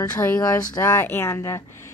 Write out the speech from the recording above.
To tell you guys that, and.